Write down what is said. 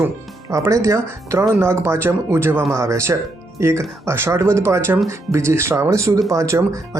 આપણે ત્યાં ત્રણ નાગપાંચમ ઉજવવામાં આવે છે. એક અષાઢ વદ પાંચમ, બીજી શ્રાવણ સુદ પાંચમ.